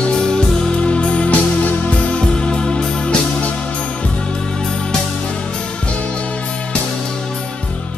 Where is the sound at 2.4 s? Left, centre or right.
Left.